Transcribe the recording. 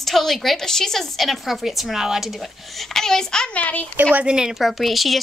Totally great, but she says it's inappropriate, so we're not allowed to do it. Anyways, I'm Maddie. It wasn't inappropriate. She just